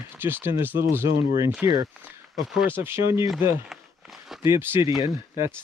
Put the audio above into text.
Just in this little zone we're in here. Of course, I've shown you the obsidian. That's